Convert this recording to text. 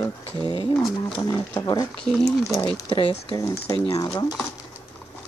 Ok, vamos a poner esta por aquí. Ya hay tres que le he enseñado.